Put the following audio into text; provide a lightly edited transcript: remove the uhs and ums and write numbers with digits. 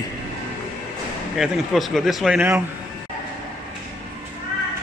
Okay, I think I'm supposed to go this way now.